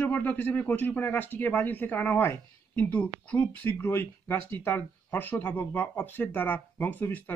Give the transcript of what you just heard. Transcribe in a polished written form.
বর্ধক হিসেবে কচুরিপানা গাছটিকে ব্রাজিল থেকে আনা হয়, কিন্তু খুব শীঘ্রই গাছটি তার হর্ষধাবক বা অফসেট দ্বারা বংশবিস্তার।